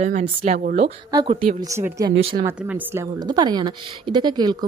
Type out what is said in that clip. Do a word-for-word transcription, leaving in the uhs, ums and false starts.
മനസ്സിലാവുള്ളൂ, ആ കുട്ടിയെ വിളിച്ച് വരുത്തി അന്വേഷിച്ചാൽ മാത്രമേ മനസ്സിലാവുള്ളൂ എന്ന് പറയാണ്. ഇതൊക്കെ കേൾക്കും.